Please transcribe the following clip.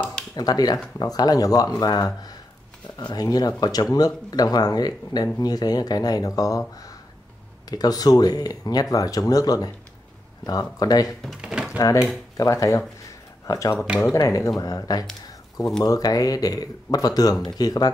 Em tắt đi đã. Nó khá là nhỏ gọn và hình như là có chống nước đàng hoàng ấy, nên như thế là cái này nó có cái cao su để nhét vào chống nước luôn này. Đó, còn đây, à đây các bác thấy không, họ cho một mớ cái này nữa cơ mà. Đây có một mớ cái để bắt vào tường để khi các bác.